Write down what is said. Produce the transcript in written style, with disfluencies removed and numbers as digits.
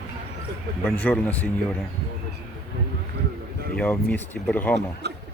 Buongiorno, signore. Я в місті Бергамо.